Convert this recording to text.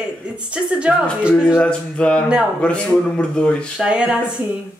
It's just a job. As prioridades mudaram. Não, agora sou a número 2. Já era assim.